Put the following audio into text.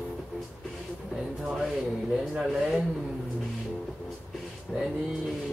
Lên thôi, lên là lên. Lên đi.